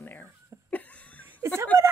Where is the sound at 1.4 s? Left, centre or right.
Right.